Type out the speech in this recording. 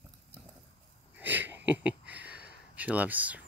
She loves